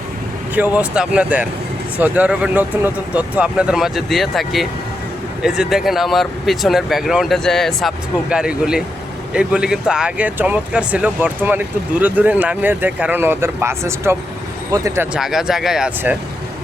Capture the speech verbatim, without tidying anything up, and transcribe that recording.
কী অবস্থা আপনাদের? সৌদি আরবের নতুন নতুন তথ্য আপনাদের মাঝে দিয়ে থাকি। এই যে দেখেন আমার পিছনের ব্যাকগ্রাউন্ডে যে সাবস্কুপ গাড়িগুলি, এগুলি কিন্তু আগে চমৎকার ছিল, বর্তমানে একটু দূরে দূরে নামিয়ে দেয়, কারণ ওদের বাস স্টপ প্রতিটা জায়গা জায়গায় আছে।